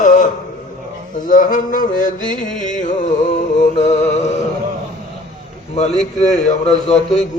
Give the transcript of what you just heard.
জাহান্নামে দিও না। মালিক রে, আমরা যতই।